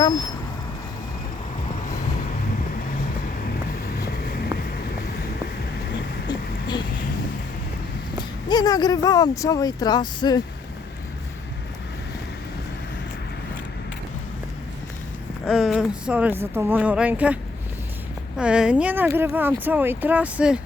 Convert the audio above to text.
Nie nagrywałam całej trasy. Sorry za tą moją rękę. Nie nagrywałam całej trasy.